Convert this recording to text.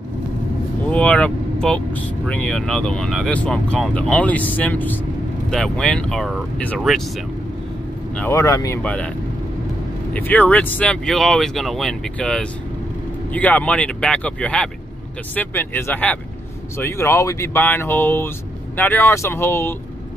What up, folks? Bring you another one. Now this one I'm calling the only simps that win is a rich simp. Now what do I mean by that? If you're a rich simp, you're always gonna win because you got money to back up your habit. Because simping is a habit. So you could always be buying hoes. Now there are some hoes.